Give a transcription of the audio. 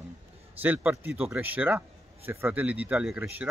Se il partito crescerà, se Fratelli d'Italia crescerà,